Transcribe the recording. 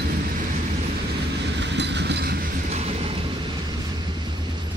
(no speech)